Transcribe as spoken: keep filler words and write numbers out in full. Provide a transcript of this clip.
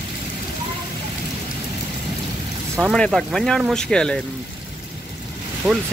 सामने तक वंजण मुश्किल है फुल।